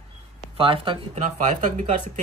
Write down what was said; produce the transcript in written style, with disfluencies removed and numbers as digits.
5 तक, इतना 5 तक भी कर सकते हैं।